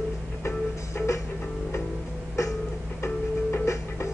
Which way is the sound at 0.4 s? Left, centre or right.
Left.